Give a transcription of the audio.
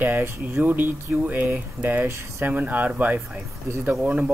UDQA-7RY5. This is the code number.